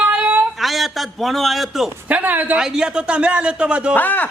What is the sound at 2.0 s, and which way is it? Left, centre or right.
Speech, right.